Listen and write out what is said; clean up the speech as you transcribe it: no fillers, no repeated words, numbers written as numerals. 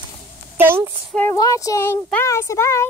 Thanks for watching. Bye. Say bye.